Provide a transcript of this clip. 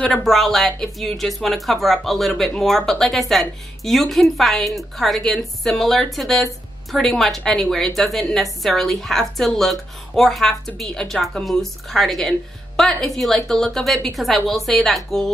With a bralette if you just want to cover up a little bit more. But like I said, you can find cardigans similar to this pretty much anywhere. It doesn't necessarily have to look or have to be a Jacquemus cardigan. But if you like the look of it, because I will say that gold